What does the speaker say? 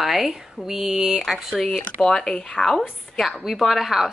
We actually bought a house. Yeah, we bought a house.